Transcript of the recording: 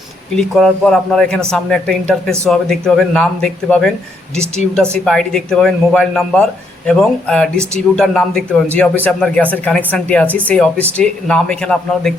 Click করার পর আপনারা এখানে সামনে একটা ইন্টারফেস হবে দেখতে পাবেন, নাম দেখতে পাবেন, ডিস্ট্রিবিউটারশিপ আইডি দেখতে পাবেন, মোবাইল নাম্বার এবং ডিস্ট্রিবিউটার নাম দেখতে পাবেন। যে অফিসে আপনার গ্যাসের কানেকশানটি আছে সেই অফিসটির নাম এখানে আপনারা দেখতে।